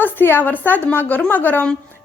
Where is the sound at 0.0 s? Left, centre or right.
Left.